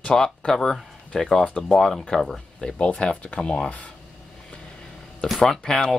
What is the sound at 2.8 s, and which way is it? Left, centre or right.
Speech, left.